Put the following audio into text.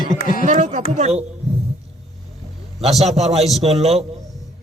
అందరూ cup Narsapuram high స్కూల్లో.